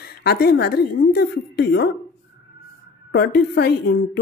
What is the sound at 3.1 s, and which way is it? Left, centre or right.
A woman's voice, left.